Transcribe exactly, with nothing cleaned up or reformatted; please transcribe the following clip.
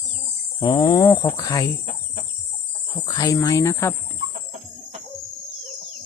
อ๋อเขาไข่ เขาไข่ไหมนะครับ